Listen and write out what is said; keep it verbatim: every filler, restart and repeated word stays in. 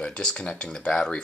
By disconnecting the battery.